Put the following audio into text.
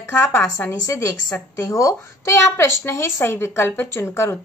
आप आसानी से देख सकते हो। तो यहाँ प्रश्न है, सही विकल्प चुनकर।